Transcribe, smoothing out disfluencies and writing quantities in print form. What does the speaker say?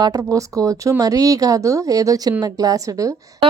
Water పోసుకోవచ్చు, మరీ కాదు ఏదో చిన్న గ్లాసుడు.